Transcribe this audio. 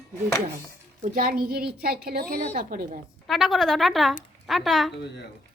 দিতে হবে। ও যা নিজের ইচ্ছায় খেলো খেলো, তারপরে ব্যাস। টাটা করে দাও, টাটা টাটা।